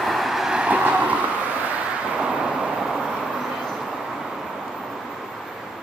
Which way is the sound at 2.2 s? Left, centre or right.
Centre.